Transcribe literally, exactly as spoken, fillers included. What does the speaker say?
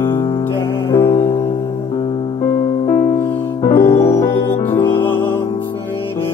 Down. Oh, comforter.